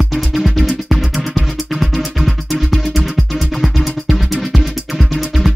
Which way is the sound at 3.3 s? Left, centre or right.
Centre.